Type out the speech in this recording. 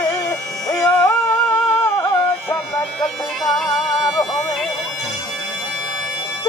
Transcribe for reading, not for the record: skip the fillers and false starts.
او شالا کدی نہ روویں۔